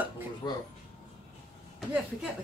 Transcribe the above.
As well. Yeah, forget the.